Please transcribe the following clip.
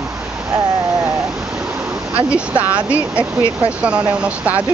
Agli stadi, e qui questo non è uno stadio.